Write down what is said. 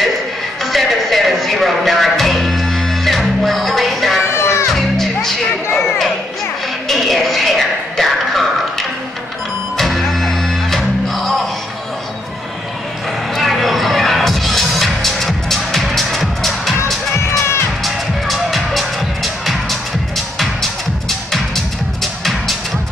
77098 713-942-2208, eshair.com.